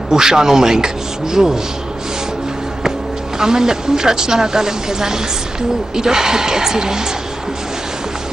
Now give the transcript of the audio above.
Ուշանում ենք։ Սուժո։ Ամեն դեպքում շատ շնորհակալ եմ քեզանից։ Դու իրոք փրկեցիր ինձ։